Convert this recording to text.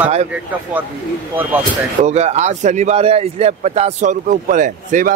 500 का 4 बॉक्स है। ओके, आज शनिवार है इसलिए 50-100 रुपये ऊपर है, सही बात।